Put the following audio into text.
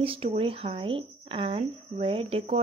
Story high and were decorated.